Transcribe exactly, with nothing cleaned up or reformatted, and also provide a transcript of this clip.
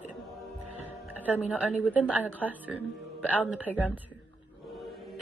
A family not only within the Aiga classroom, but out in the playground too.